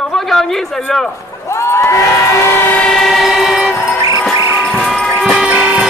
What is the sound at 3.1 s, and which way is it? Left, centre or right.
Train, centre.